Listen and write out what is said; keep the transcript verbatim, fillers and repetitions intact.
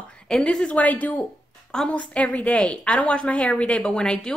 And this is what I do almost every day. I don't wash my hair every day, but when I do,